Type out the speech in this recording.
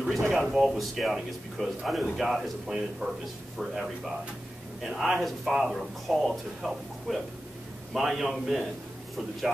The reason I got involved with scouting is because I know that God has a plan and purpose for everybody. And I, as a father, am called to help equip my young men for the job.